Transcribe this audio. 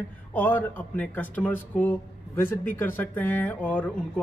और अपने कस्टमर्स को विजिट भी कर सकते हैं और उनको।